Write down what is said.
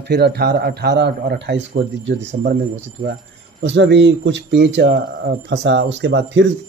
फिर 18 और 28 को जो दिसंबर में घोषित हुआ, उसमें भी कुछ पेच फंसा। उसके बाद फिर।